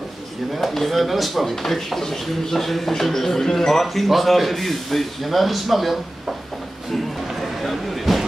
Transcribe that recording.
Yemeği ben ısmarlayayım. Peki. Fatih'in misafiriyiz biz. Yemeğini ısmarlayalım.